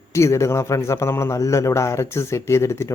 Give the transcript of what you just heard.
ചെയ്തെടുക്കണം ഫ്രണ്ട്സ്. അപ്പോൾ നമ്മൾ നല്ലപോലെ ഇവിടെ അരച്ച് സെറ്റ് ചെയ്തെടുത്തിട്ടുണ്ട്.